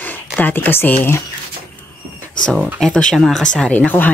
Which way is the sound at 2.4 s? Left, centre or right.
Centre.